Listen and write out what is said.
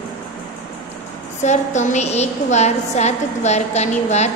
Sir, તમે એક વાર સાત દ્વારકાની વાત.